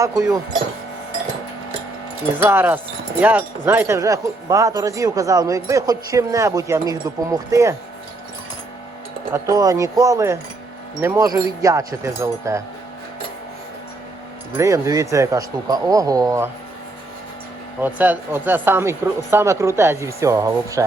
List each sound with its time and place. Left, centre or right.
0.0 s speech: centre
2.4 s speech: centre
9.3 s speech: centre
14.5 s speech: centre
17.7 s speech: centre